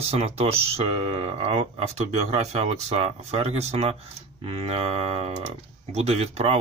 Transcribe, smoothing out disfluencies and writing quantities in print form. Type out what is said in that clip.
Тож автобіографія Алекса Фергюсона буде відправлена.